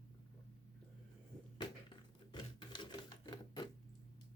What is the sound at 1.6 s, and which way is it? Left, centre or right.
Typewriter, centre.